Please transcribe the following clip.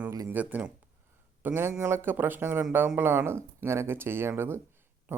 ലിംഗത്തിനും. അപ്പം ഇങ്ങനെയൊക്കെ പ്രശ്നങ്ങൾ ഉണ്ടാകുമ്പോഴാണ് ഇങ്ങനെയൊക്കെ ചെയ്യേണ്ടത്.